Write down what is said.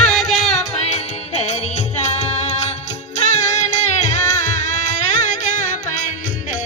राजा पंढरीचा, Kannada राजा.